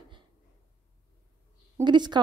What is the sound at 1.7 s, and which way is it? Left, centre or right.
Speech, centre.